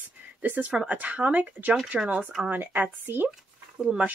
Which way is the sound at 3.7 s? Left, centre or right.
Centre.